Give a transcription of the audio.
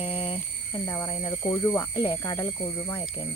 എന്താ പറയുന്നത്, കൊഴുവ അല്ലേ, കടൽ കൊഴുവയൊക്കെ ഉണ്ട്.